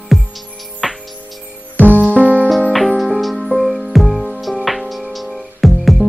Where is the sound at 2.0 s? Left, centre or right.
Right.